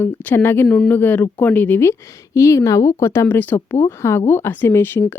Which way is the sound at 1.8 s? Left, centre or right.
Left.